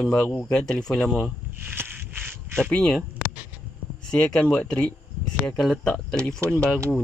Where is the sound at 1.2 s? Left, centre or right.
Right.